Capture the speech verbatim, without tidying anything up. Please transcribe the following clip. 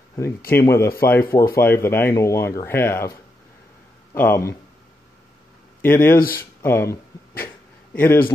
I think it came with a five four five that I no longer have. Um, it is, um, it is.